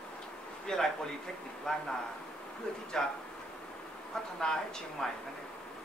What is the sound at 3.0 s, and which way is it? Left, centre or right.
Speech, centre.